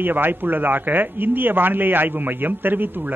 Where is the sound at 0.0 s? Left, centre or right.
Right.